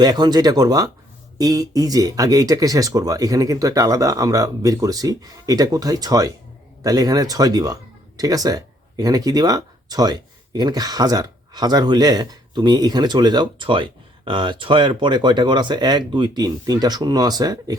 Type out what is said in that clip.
তো এখন যেটা করবা, এই যে আগে এইটাকে শেষ করবা। এখানে কিন্তু একটা আলাদা আমরা বের করেছি, এটা কোথায় 6, তাহলে এখানে 6 দিবা, ঠিক আছে? এখানে কি দিবা? 6। এখানে কি হাজার, হাজার হইলে তুমি এখানে চলে যাও 6, 6-এর পরে কয়টা ঘর আছে? 1 2 3, তিনটা শূন্য আছে।